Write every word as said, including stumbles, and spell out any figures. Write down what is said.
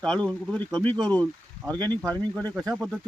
टाळून, कुठेतरी कमी करून ऑर्गॅनिक फार्मिंगकडे कशा पद्धतीने.